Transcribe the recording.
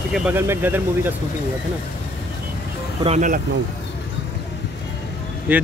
के बगल में गदर मूवी का शूटिंग हुआ था ना, पुराना लखनऊ। ये।